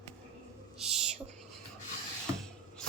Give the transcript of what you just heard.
Şu.